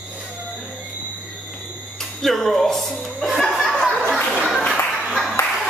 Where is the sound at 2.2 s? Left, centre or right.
Centre.